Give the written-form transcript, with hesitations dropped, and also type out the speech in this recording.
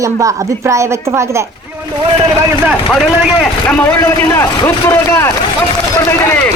ಎಂಬ ಅಭಿಪ್ರಾಯ ವ್ಯಕ್ತವಾಗಿದೆ. ಈ ಒಂದು ಹೋರಾಟದಲ್ಲಿ ಭಾಗಿಸಿದ ಅವರೆಲ್ಲರಿಗೆ ನಮ್ಮ ಹೋರಾಟ ವತಿಯಿಂದ ಹೃತ್ಪೂರ್ವಕ ಕೊಡ್ತಾ ಇದ್ದೀವಿ.